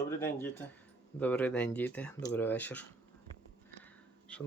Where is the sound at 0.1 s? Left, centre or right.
Centre.